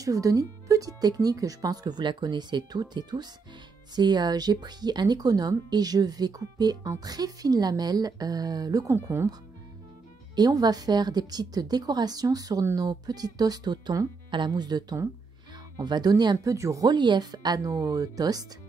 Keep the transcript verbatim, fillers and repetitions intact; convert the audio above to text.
Je vais vous donner une petite technique, je pense que vous la connaissez toutes et tous. C'est euh, j'ai pris un économe et je vais couper en très fines lamelles euh, le concombre. Et on va faire des petites décorations sur nos petits toasts au thon, à la mousse de thon. On va donner un peu du relief à nos toasts.